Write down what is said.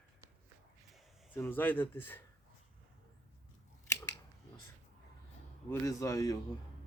Цим зайнятись. Ось. Вирізаю його.